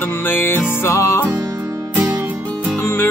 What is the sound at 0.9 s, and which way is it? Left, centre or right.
Music, left.